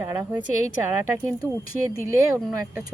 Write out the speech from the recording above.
চারা হয়েছে। এই চারাটা কিন্তু উঠিয়ে দিলে অন্য একটা।